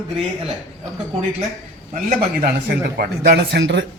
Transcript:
Grey അല്ലേ ഒക്കെ കൂടിയിട്ടുള്ള നല്ല ഭംഗി. ഇതാണ് സെന്റർ പാർട്ട്. ഇതാണ് സെന്റർ.